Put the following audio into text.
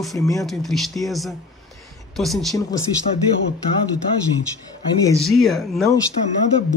Sofrimento, em tristeza. Tô sentindo que você está derrotado, tá, gente? A energia não está nada boa.